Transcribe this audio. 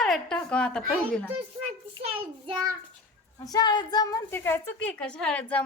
शाळेत टाकू आता पहिलीला. शाळेत जा. शाळेत जा म्हणते, काय चुकी का शाळेत जा?